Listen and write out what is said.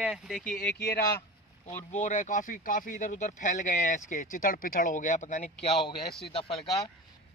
देखिए एक ये रहा और वो रहा, काफ़ी काफ़ी इधर उधर फैल गए हैं इसके, चिथड़ पिथड़ हो गया, पता नहीं क्या हो गया इस सीताफल का।